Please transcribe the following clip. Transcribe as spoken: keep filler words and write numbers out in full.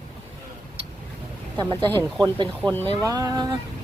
แต่มันจะเห็นคนเป็นคนไหมว่า